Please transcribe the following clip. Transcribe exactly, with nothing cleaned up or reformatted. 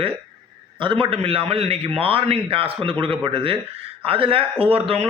அது மட்டும் இல்லாமல் இன்றைக்கி மார்னிங் டாஸ்க் வந்து கொடுக்கப்பட்டது. அதில் ஒவ்வொருத்தவங்களும்.